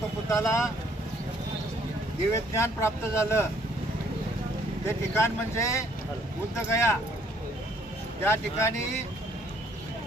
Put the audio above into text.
पुताला दिव्यज्ञान प्राप्त झालं. ते ठिकाण म्हणजे बुद्धगया. त्या ठिकाणी.